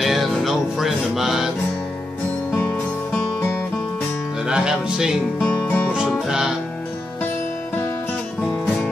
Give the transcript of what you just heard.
And an old friend of mine that I haven't seen for some time.